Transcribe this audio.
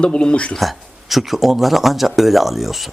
Bulunmuştur. Heh, çünkü onları ancak öyle alıyorsun.